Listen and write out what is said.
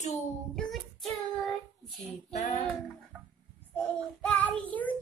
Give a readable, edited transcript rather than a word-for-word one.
Lucu. Sita. Sita lucu.